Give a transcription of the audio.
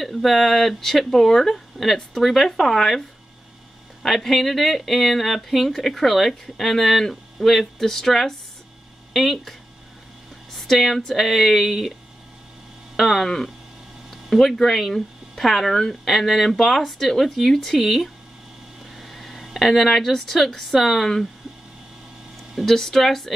The chipboard, and it's 3x5. I painted it in a pink acrylic, and then with Distress ink stamped a woodgrain pattern, and then embossed it with UT. And then I just took some Distress